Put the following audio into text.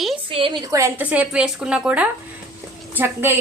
Same ఇది కూడా ఎంతసేపు వేసుకున్నా కూడా చక్కగా.